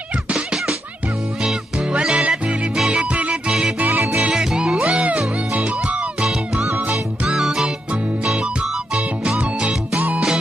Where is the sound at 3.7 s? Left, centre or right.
Right.